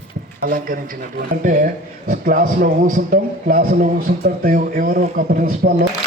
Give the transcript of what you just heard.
అలంకరించినటువంటి అంటే క్లాసులో కూర్చుంటాం, క్లాసులో కూర్చుంటారు ఎవరో ఒక ప్రిన్సిపల్.